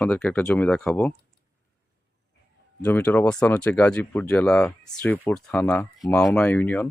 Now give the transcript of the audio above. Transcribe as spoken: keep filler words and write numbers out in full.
আপনাদেরকে একটা জমি দেখাবো। জমিটার অবস্থান হচ্ছে গাজীপুর জেলা, শ্রীপুর থানা, মাওনা ইউনিয়ন।